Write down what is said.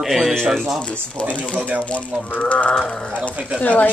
Replenish our zombie supply. Then you'll go down one lumber. I don't think that They're like.